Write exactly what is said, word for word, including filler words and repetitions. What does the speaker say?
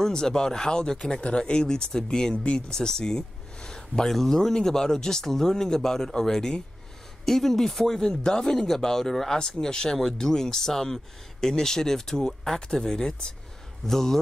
Learns about how they're connected, how A leads to B and B to C, by learning about it, just learning about it already, even before even davening about it or asking Hashem or doing some initiative to activate it, the